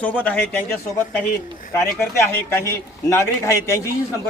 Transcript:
सोबत आहे, त्यांच्यासोबत काही कार्यकर्ते आहे, काही नागरिक आहेत, त्यांच्याशी संपर्क.